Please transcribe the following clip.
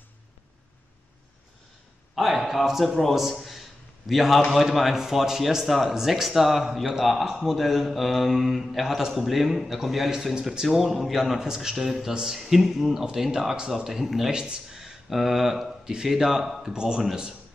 Hi, Kfz Bros. Wir haben heute mal ein Ford Fiesta 6er JA8 Modell. Er hat das Problem, er kommt jährlich zur Inspektion und wir haben dann festgestellt, dass hinten auf der Hinterachse, auf der hinten rechts, die Feder gebrochen ist.